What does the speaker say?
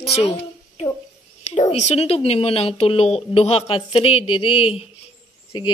2. 2. Isundog nimo ng tulo, duha ka 3 diri. Sige.